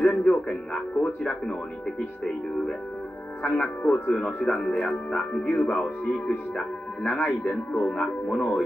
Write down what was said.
然条件が高地酪農に適している上、山岳交通の手段であった牛馬を飼育した長い伝統がものを。